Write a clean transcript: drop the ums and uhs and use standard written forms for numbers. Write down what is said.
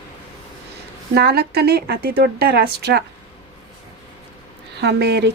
ನಾಲ್ಕನೇ ಅತಿದೊಡ್ಡ ರಾಷ್ಟ್ರ ಅಮೇರಿಕ.